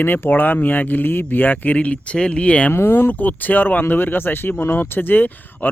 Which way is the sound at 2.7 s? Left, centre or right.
Left.